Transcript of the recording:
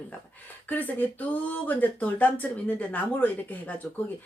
봐요. 그래서 이게 뚝 이제 돌담처럼 있는데 나무로 이렇게 해가지고 거기.